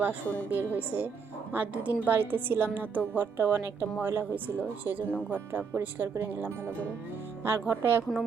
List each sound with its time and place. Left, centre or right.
0.0 s a woman's voice: right